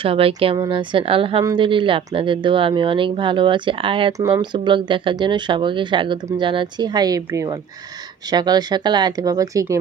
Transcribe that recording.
সবাই কেমন আছেন? আলহামদুলিল্লাহ, আপনাদের দোয়া আমি অনেক ভালো আছি। আয়াত মমস ব্লগ দেখার জন্য সবাইকে স্বাগতম জানাচ্ছি। হাই এভরিওয়ান, সকাল সকাল আয়াতে বাবা চিংড়ি।